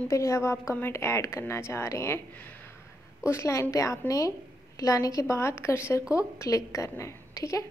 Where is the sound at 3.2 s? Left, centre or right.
Left.